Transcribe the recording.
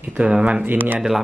Itu teman-teman, ini adalah